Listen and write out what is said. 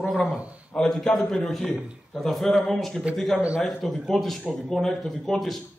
Πρόγραμμα, αλλά και κάθε περιοχή. Καταφέραμε όμως και πετύχαμε να έχει το δικό της κωδικό, να έχει το δικό της.